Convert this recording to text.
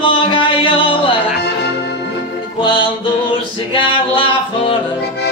Gaiola quando chegar lá fora.